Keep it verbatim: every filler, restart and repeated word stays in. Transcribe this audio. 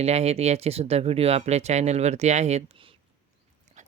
आहेत. याचेसुद्धा व्हिडिओ आपल्या चॅनलवरती आहेत.